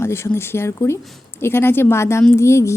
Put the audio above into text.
তোমাদের সঙ্গে শেয়ার করি। এখানে আছে বাদাম দিয়ে ঘি।